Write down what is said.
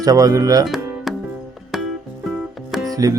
बाजूला स्लिप.